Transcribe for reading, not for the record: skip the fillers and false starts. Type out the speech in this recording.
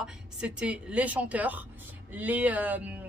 C'était les chanteurs, les